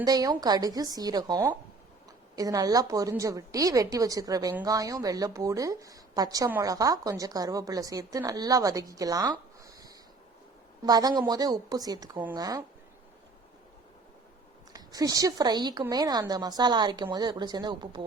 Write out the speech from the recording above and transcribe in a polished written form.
வெந்தயம், கடுகு, சீரகம் இது நல்லா பொரிஞ்ச விட்டி வெட்டி வச்சுருக்கிற வெங்காயம், வெள்ளைப்பூடு, பச்சை மிளகா, கொஞ்சம் கருவேப்பிலை சேர்த்து நல்லா வதக்கிக்கலாம். வதங்கும் போதே உப்பு சேர்த்துக்கோங்க. ஃபிஷ்ஷு ஃப்ரைக்குமே நான் அந்த மசாலா அரைக்கும் போது அது கூட சேர்ந்து உப்பு.